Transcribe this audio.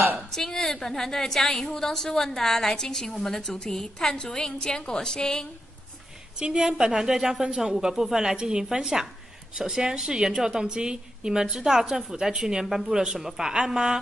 今日本团队将以互动式问答来进行我们的主题：碳足印坚果心。今天本团队将分成5个部分来进行分享。首先是研究动机，你们知道政府在去年颁布了什么法案吗？